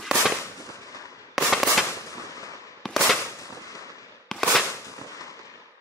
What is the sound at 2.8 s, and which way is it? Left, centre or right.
Firecracker, centre.